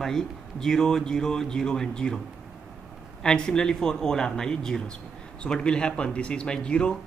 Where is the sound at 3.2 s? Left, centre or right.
Centre.